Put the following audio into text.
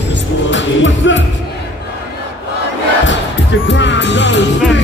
What's up? Your grind goes.